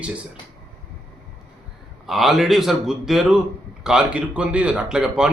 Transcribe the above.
చేశారు. ఆల్రెడీ ఒకసారి గుద్దారు, కారుకి ఇరుక్కుంది, అట్లాగే.